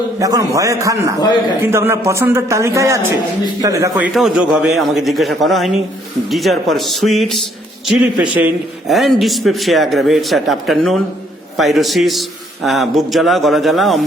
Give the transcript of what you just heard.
এখন ভয়ে খান না, ভয়ে খাই। কিন্তু আপনার পছন্দের তালিকায় আছে। তাহলে দেখো, এটাও যোগ হবে, আমাকে জিজ্ঞাসা করা হয়নি। Desire for sweets, chilly patient and dyspepsia aggravates at afternoon, pyrosis, বুক জ্বালা, গলা জ্বালা।